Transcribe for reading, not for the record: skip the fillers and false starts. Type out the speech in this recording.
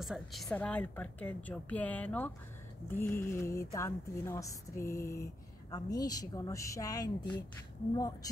Ci sarà il parcheggio pieno di tanti nostri amici, conoscenti. Ci